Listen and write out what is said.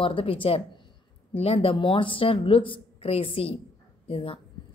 The picture. இல்லை, the monster looks crazy. இதுதான்.